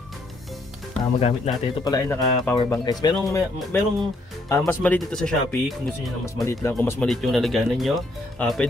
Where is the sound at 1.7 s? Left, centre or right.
Centre.